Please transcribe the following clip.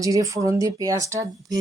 জিরে ফোড়ন দিয়ে পেঁয়াজটা।